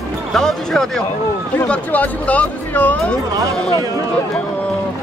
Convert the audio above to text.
나와주셔야 돼요. 길 막지 마시고 나와주세요. 나와주세요.